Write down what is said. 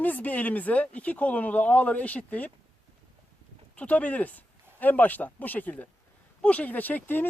Bir elimize iki kolunu da ağları eşitleyip tutabiliriz. En baştan bu şekilde. Bu şekilde çektiğimiz